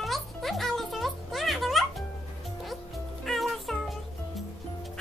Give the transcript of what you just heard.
Allosaurus.